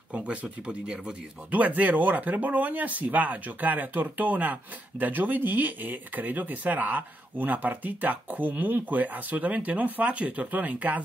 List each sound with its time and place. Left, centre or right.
0.1 s speech: right
1.5 s speech: right